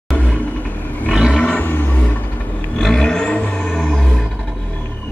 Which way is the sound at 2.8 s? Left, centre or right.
Centre.